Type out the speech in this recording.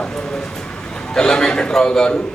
తెల్లం వెంకట్రావు గారు.